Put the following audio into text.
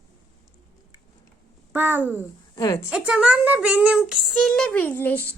Bal. Evet. E tamam da benimkisiyle birleşti.